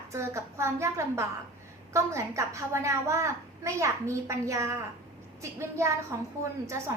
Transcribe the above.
เจอกับความยากลำบาก ก็เหมือนกับภาวนาว่าไม่อยากมีปัญญา จิตวิญญาณของคุณจะส่อง